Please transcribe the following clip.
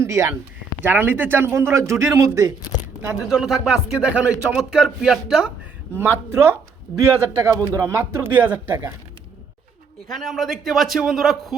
Indian. যারা নিতে চান বন্ধুরা জুটির মধ্যে, তাদের জন্য থাকবে আজকে দেখানো এই চমৎকার পেয়ারটা মাত্র 2000 টাকা বন্ধুরা, মাত্র 2000 টাকা। এখানে আমরা দেখতে পাচ্ছি বন্ধুরা।